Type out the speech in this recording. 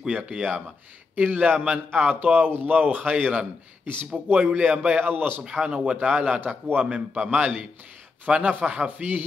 Ya Kiyama. Illa man a'tahu Allahu khairan, isipokuwa yule ambaye Allah subhanahu wa ta'ala atakuwa amempa mali, fanafaha fihi.